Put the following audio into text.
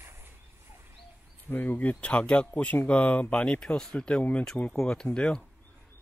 여기 작약꽃인가 많이 폈을 때 오면 좋을 것 같은데요.